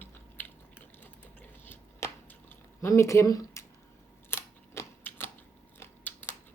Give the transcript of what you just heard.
มันไม่เค็ม